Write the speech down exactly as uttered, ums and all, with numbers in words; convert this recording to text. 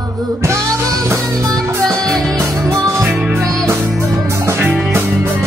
The bubbles in my brain won't break.